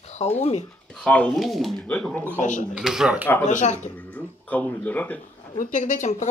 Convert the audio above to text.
Халуми. Халуми. Давайте попробуем халуми. Для жарки. А, подожди. Халуми для жарки. Вы перед этим